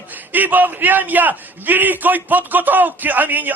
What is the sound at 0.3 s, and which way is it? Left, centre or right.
A man's voice, right.